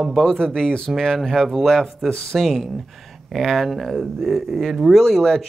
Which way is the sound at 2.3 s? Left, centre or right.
Centre.